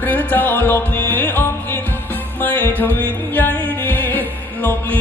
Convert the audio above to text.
หรือเจ้าหลบหนีอ้อมอินไม่ทวินใยดีหลบหลี